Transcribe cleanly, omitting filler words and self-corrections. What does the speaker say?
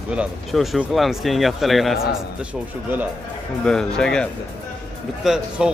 Bo'ladi. Shov-shuv qilamiz keyingi haftalarga nasib qilsa. Bitta shov-shuv bo'ladi. Bo'ldi. O'sha gap. Bitta.